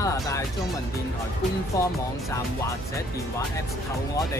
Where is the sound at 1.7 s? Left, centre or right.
Centre.